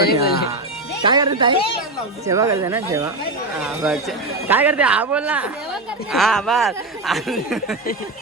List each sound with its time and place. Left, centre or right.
0.0 s speech: left
1.0 s speech: centre
4.4 s speech: centre